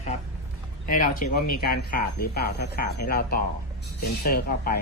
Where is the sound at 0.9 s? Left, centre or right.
Left.